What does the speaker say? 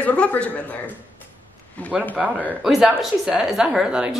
What about Bridgit Mendler? What about her? Oh, is that what she said? Is that her that I just...